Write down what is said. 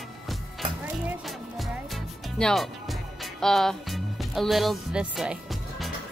Right here sounds good, right? No, a little this way.